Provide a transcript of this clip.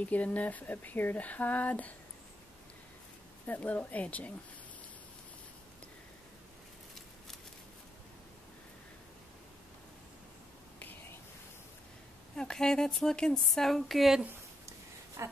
You get enough up here to hide that little edging. Okay, that's looking so good. I